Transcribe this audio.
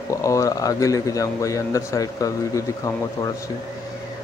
और आगे लेके जाऊंगा, ये अंदर साइड का वीडियो दिखाऊंगा थोड़ा सी।